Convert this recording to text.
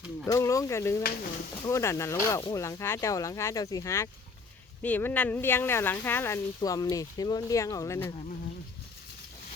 ลงลงจะดึงแล้วหัวโอ้นั่นน่ะลงแล้วโอ้หลังคาเจ้าหลังคาเจ้าสิหัก นี่มันนั่นเดียงแล้วหลังคาอันท่วมนี่เห็นบ่มันเดียงออกแล้วน่ะ มามา